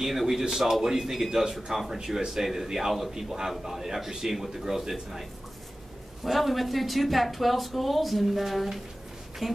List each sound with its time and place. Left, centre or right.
0.0 s a man's voice: centre
6.2 s speech: centre